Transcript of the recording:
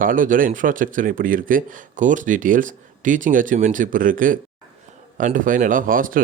காலேஜோட இன்ஃப்ராஸ்ட்ரக்சர் எப்படி இருக்குது, course details, teaching achievements எப்படி இருக்குது, அண்டு ஃபைனலாக ஹாஸ்டல்.